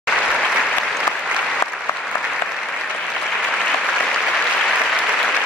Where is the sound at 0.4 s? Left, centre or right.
Centre.